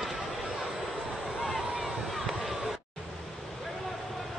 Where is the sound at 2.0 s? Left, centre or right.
Centre.